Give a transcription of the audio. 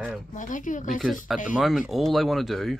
Because at the moment, all they want to do